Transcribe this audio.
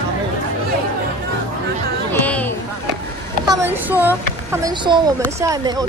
他们说我们现在没有。